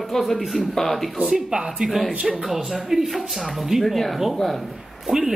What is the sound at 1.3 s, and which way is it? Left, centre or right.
Speech, centre.